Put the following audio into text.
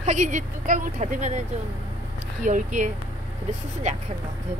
하긴 이제 뚜껑을 닫으면은 좀 이 열기에 근데 숯은 약한 것 같아요.